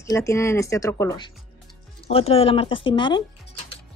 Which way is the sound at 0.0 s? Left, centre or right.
Centre.